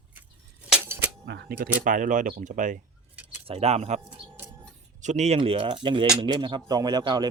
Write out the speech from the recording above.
นี่ก็ test ปลายเรียบร้อยเดี๋ยวผมจะไป ใส่ด้ามนะครับ ชุดนี้ยังเหลืออีกหนึ่งเล่มนะครับจองไว้แล้ว9เล่ม